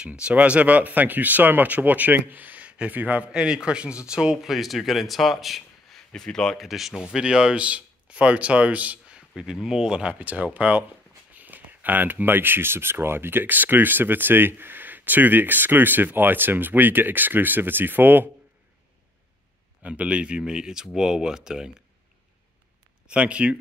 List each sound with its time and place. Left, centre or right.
0.0 s speech: centre
6.7 s speech: centre
7.0 s speech: centre
9.4 s speech: centre; by 18.3 s right
19.8 s speech: centre
23.0 s speech: centre